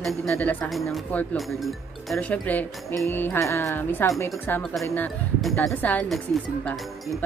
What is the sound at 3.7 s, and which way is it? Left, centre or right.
Speech, left.